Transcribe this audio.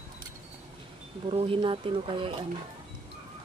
Buruhin natin o kaya ano.